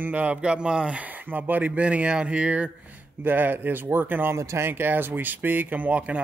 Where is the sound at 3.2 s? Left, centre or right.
Right.